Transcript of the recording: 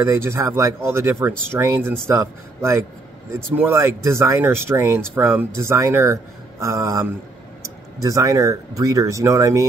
They just have like all the different strains and stuff. Like it's more like designer strains from designer breeders, you know what I mean?